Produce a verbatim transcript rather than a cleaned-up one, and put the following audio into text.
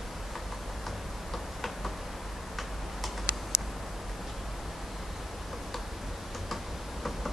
(no speech)